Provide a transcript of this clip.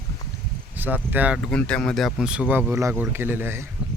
7 ते 8 गुंठ्यामध्ये आपण सुबाबूळ लागवड केलेली आहे.